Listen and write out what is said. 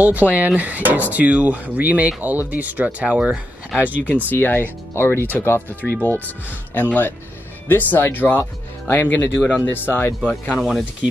Whole plan is to remake all of these strut tower. As you can see, I already took off the 3 bolts and let this side drop. I am gonna do it on this side, but kind of wanted to keep